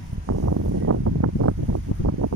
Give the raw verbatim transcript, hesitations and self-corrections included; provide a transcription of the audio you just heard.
(no speech)